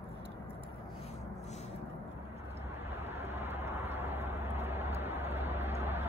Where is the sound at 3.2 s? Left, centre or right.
Right.